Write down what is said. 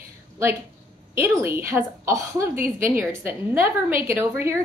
Like, Italy has all of these vineyards that never make it over here.